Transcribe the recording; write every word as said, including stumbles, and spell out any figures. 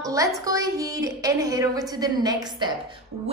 Let's go ahead and head over to the next step.